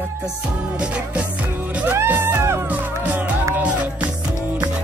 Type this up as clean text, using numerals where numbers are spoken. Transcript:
कसूर।